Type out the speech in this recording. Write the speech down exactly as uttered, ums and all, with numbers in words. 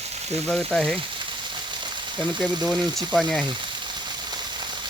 तुम्ही बघत आहे, कमीत कमी दोन इंची पाणी आहे.